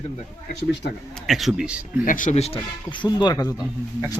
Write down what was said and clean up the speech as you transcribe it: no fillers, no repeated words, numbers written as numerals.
120 টাকা। 120। 120 টাকা, খুব সুন্দর একটা জুতা।